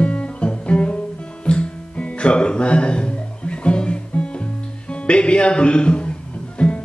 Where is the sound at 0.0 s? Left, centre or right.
Left.